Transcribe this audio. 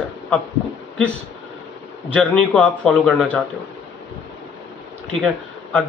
आप किस जर्नी को आप फॉलो करना चाहते हो, ठीक है।